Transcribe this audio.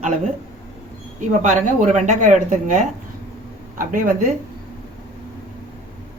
அளவு. இப்போ பாருங்கள், ஒரு வெண்டைக்காய் எடுத்துக்கங்க. அப்படியே வந்து.